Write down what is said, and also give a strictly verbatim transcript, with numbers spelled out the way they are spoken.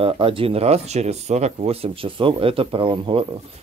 Один раз через сорок восемь часов это пролонго...